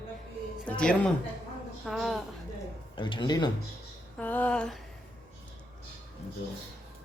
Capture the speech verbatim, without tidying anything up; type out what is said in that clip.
અત્યારમાં? હા. આવી ઠંડીનું? હા. જો.